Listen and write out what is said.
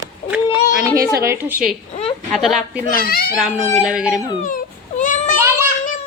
आणि हे सगळे ठसे आता लागतील ना रामनवमीला वगैरे म्हणून.